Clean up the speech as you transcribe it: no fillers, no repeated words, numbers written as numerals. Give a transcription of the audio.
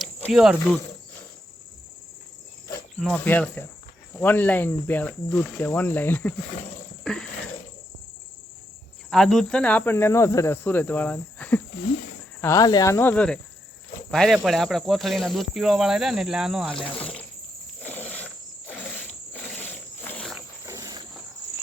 Pure દૂધ, નો ભેળ છે, online ભેળ દૂધ છે, ઓનલાઈન. આ દૂધ છે ને આપણને ન જરે, સુરત વાળાને. હા લે, આ ન જરે, ભારે પડે. આપણે કોથળીના દૂધ પીવા વાળા રહ્યા ને, એટલે આ ન હાલે આપણે.